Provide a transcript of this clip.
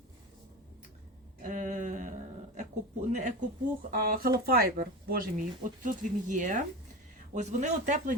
Не екопух, а холофайбер. Боже мій, от тут він є. Ось вони утеплені.